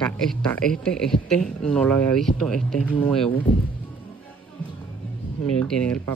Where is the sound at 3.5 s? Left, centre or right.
Centre.